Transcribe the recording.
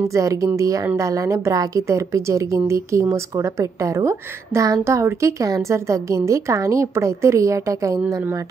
జరిగింది. అండ్ అలానే బ్రాకీథెరపీ జరిగింది, కీమోస్ కూడా పెట్టారు. దాంతో ఆవిడకి క్యాన్సర్ తగ్గింది. కానీ ఇప్పుడైతే రీఅటాక్ అయిందనమాట.